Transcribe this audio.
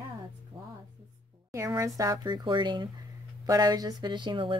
Yeah, it's gloss. Camera stopped recording, but I was just finishing the lip.